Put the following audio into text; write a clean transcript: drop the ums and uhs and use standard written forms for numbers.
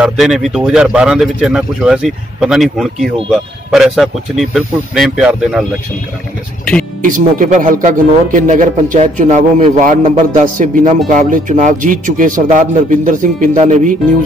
ڈردے نیں وی 2012 دے وچ اینا کجھ ہویا سی، پتہ نہیں ہن کی ہوؤ گا، پر ایسا کجھ نہیں، بالکل پریم پیار دے نال الیکشن کراواں گے اسیں۔ इस मौके पर हल्का घनौर के नगर पंचायत चुनावों में वार्ड नंबर 10 से बिना मुकाबले चुनाव जीत चुके सरदार नरविंदर सिंह पिंदा ने भी न्यूज।